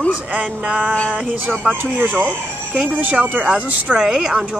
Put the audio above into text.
And he's about 2 years old. Came to the shelter as a stray on July.